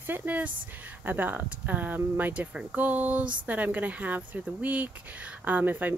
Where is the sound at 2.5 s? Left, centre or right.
Centre.